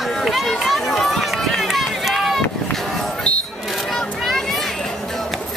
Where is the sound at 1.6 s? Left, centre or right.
Centre.